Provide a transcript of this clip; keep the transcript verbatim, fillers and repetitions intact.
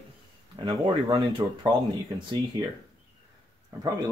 And I've already run into a problem that you can see here. I'm probably